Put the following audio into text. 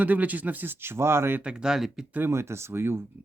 Не дивлячись на всі чвари і так далі, підтримуйте свою.